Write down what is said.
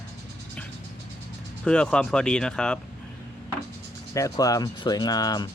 เพื่อความพอดีนะครับ และความสวยงาม